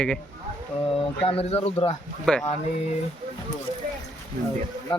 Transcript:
कामेरीचा रुद्रा. आणि.